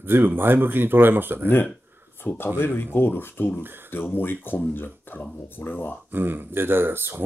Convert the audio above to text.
ずいぶん前向きに捉えましたね。ね。そう、食べるイコール太るって思い込んじゃったらもうこれは。うん。で、だからそ